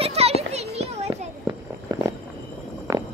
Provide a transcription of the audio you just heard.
थोड़ी सी नहीं हुआ।